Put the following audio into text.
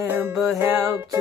But help.